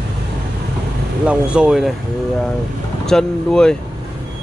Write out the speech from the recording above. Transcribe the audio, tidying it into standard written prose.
Lòng dồi này, rồi chân đuôi.